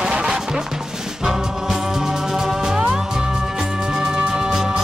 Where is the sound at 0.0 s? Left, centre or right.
Right.